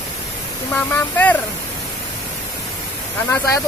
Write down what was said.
Cuma mampir. Karena saya tuh